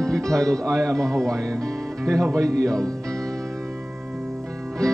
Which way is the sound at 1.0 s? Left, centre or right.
Centre.